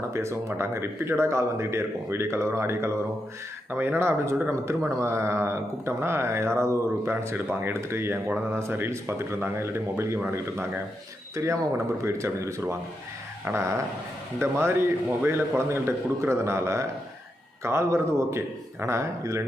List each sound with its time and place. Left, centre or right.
0.1 s a man's voice: right
11.3 s a man's voice: right